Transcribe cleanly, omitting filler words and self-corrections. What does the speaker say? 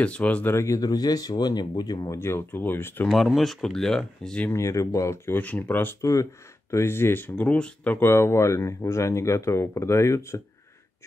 Приветствую вас, дорогие друзья! Сегодня будем делать уловистую мормышку для зимней рыбалки. Очень простую. То есть здесь груз такой овальный, уже они готовы, продаются.